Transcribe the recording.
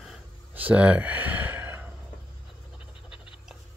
So.